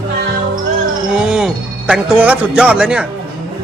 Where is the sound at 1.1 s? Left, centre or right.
Centre.